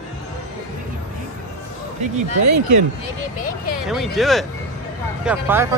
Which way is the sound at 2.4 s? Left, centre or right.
Right.